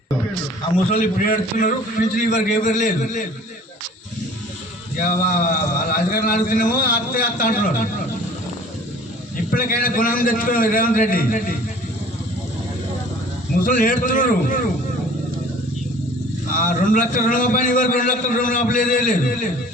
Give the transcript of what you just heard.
ఆ ముసలి ఇప్పుడు ఏడుతున్నారు, పింఛను ఇవరకు ఎవరు లేదు. ఇక వాళ్ళ అధికారులు అడుగుతున్నామో అత్తే అత్త అంటున్నారు. ఇప్పటికైనా గుణం తెచ్చుకున్నారు రేవంత్ రెడ్డి. ముసలు ఏడుతున్నారు. ఆ 2 లక్షల రుణమాఫీ ఇవరకు 2 లక్షల రుణమాఫీ లేదే లేదు.